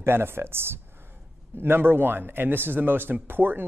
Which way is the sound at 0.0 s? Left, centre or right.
Right.